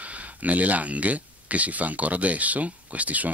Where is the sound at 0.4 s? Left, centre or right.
Right.